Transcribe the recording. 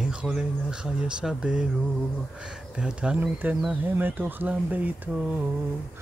מחולליך ישברו, ואתה נותן להם את אוכלם בעתו.